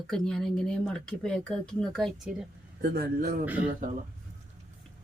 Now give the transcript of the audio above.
ഒക്കെ ഞാൻ എങ്ങനെ മടക്കി പാക്കാക്കി നിങ്ങൾക്ക് അയച്ചു തരാം. ഇത് നല്ല നോട്ടുള്ള ഷാളാ.